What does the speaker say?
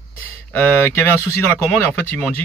Qu'il y avait un souci dans la commande et en fait ils m'ont dit.